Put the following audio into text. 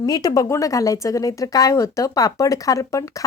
मीठ बघून घालायचं, नाहीतर काय होतं पापड खार पण.